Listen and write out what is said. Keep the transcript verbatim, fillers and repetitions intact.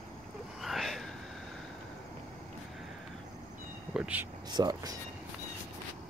Which sucks.